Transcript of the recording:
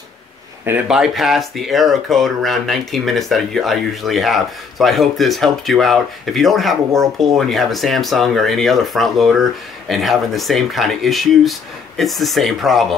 And it bypassed the error code around 19 minutes that I usually have. So I hope this helped you out. If you don't have a Whirlpool and you have a Samsung or any other front loader and having the same kind of issues, it's the same problem.